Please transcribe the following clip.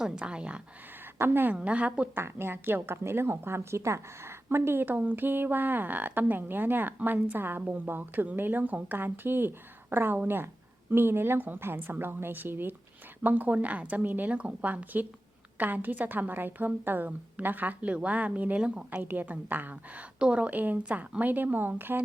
สนใจอะ ตำแหน่งนะคะปุตตะเนี่ยเกี่ยวกับในเรื่องของความคิดอะ มันดีตรงที่ว่าตำแหน่งนี้เนี่ยมันจะบ่งบอกถึงในเรื่องของการที่เราเนี่ยมีในเรื่องของแผนสำรองในชีวิต บางคนอาจจะมีในเรื่องของความคิดการที่จะทำอะไรเพิ่มเติมนะคะ หรือว่ามีในเรื่องของไอเดียต่างๆ ตัวเราเองจะไม่ได้มองแค่